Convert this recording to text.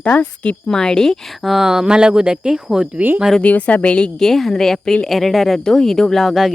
Skip ಮಾಡಿ ಮಲಗುವುದಕ್ಕೆ ಹೋದ್ವಿ. ಮರುದಿವಸ ಬೆಳಿಗ್ಗೆ ಅಂದರೆ ಏಪ್ರಿಲ್ 2ರದ್ದು ಇದು ವ್ಲಾಗ್.